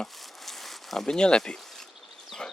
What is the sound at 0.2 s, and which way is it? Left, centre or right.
Zipper, centre.